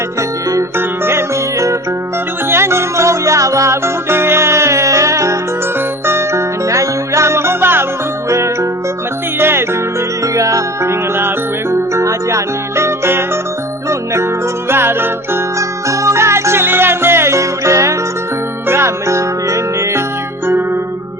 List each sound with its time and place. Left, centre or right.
0.8 s music: right
2.5 s music: right
9.4 s music: right
10.3 s music: right
11.7 s music: right
14.7 s music: right
15.5 s music: right